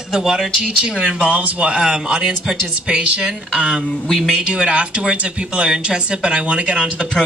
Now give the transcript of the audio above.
The water teaching that involves audience participation. We may do it afterwards if people are interested, but I want to get onto the program.